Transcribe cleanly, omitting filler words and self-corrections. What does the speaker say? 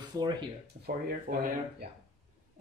4 here. 4 here. 4 here. Yeah.